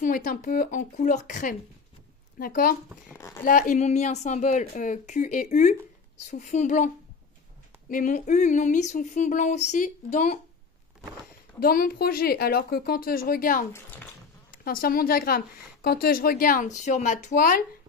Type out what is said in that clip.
Fond est un peu en couleur crème. D'accord? Là, ils m'ont mis un symbole Q et U sous fond blanc. Mais mon U, ils me l'ont mis sous fond blanc aussi dans mon projet. Alors que quand je regarde, enfin sur mon diagramme, quand je regarde sur ma toile,